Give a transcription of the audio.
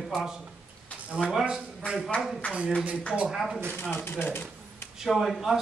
Possible. And my last very positive point is a poll happened to come out today showing us.